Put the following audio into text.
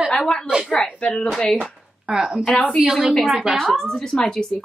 I won't look great, but it'll be. Alright, I'm and I won't be using the fancy brushes. This is just my Jessie.